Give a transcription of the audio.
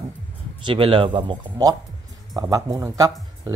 JBL và một cổng Bose và bác muốn nâng cấp.